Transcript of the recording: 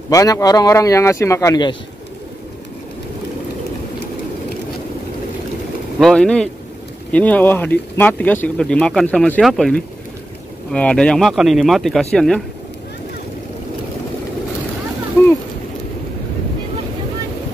Banyak orang-orang yang ngasih makan guys. Loh ini wah mati guys, itu dimakan sama siapa ini? Wah, ada yang makan ini mati, kasihan ya.